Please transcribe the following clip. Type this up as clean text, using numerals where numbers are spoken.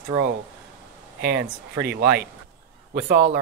Throw hands pretty light. With all our